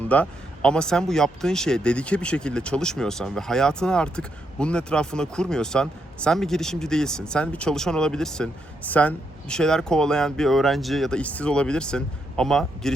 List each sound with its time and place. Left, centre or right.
0.1 s speech: centre